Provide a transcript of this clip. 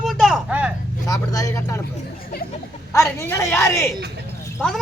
சாப்பிடுதாயே கட்டானு. அட நீங்களே யாரு?